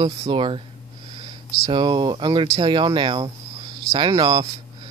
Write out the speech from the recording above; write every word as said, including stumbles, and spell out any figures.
The floor. So I'm going to tell y'all now. Signing off.